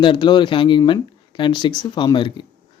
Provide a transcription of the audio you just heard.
இந்த இடத்துல ஒரு hanging man candlesticks form ஆயிருக்கு.